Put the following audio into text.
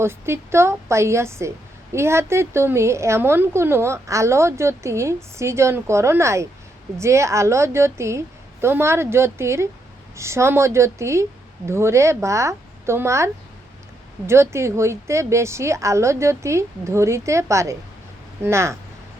অস্তিত্ব পাইয়াছে। ইহাতে তুমি এমন কোন আলো জ্যোতি সৃজন কর নাই, যে আলো জ্যোতি তোমার জ্যোতির সমজ্যোতি ধরে বা তোমার জ্যোতি হইতে বেশি আলো জ্যোতি ধরিতে পারে। না।